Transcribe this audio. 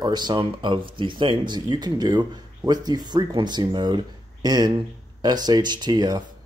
Are some of the things that you can do with the frequency mode in SHTF